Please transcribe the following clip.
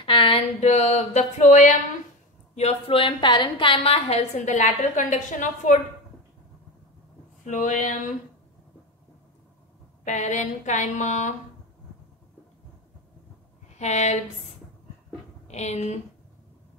And the phloem, your phloem parenchyma helps in the lateral conduction of food. Phloem parenchyma helps in